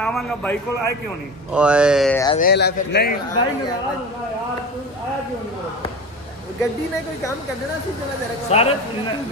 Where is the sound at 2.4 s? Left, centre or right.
Left.